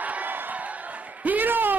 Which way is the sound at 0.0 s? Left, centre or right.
Right.